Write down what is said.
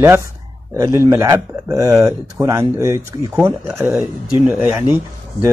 للملعب يكون يعني.